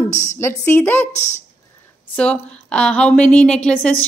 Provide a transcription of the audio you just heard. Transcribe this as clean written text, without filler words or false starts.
Let's see that. So, how many necklaces